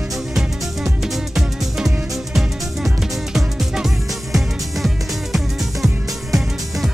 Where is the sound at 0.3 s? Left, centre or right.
Centre.